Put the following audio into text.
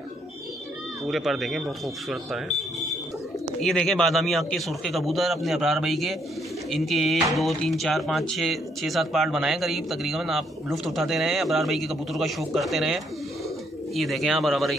पूरे पर देखें, बहुत खूबसूरत पर हैं। ये देखें बादामी आँख के सुर्ख के कबूतर अपने अबरार भाई के, इनके 1 2 3 4 5 6 6 7 पार्ट बनाए करीब तकरीबन। आप लुत्फ़ उठाते रहें, अबरार भाई के कबूतरों का शौक़ करते रहें। ये देखें आप बराबर।